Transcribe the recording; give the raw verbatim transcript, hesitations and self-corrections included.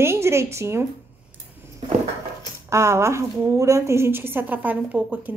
Bem direitinho. A largura, tem gente que se atrapalha um pouco aqui.